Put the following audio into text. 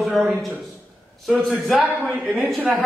inches. So it's exactly an inch and a half.